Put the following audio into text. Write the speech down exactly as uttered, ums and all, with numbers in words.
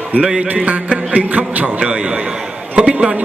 Nơi chúng ta cất tiếng khóc chào đời, có biết bao.